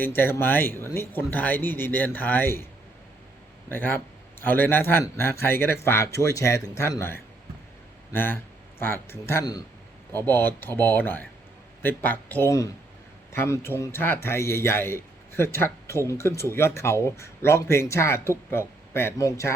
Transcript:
รงใจทำไมวันนี้คนไทยนี่ดินแดนไทย นะครับ เอาเลยนะท่านนะใครก็ได้ฝากช่วยแชร์ถึงท่านหน่อย นะฝากถึงท่านผบ.ทบ.หน่อย ไปปักธง ทำธงชาติไทยใหญ่ๆเพื่อชักธงขึ้นสู่ยอดเขาร้องเพลงชาติทุก8 โมงเช้า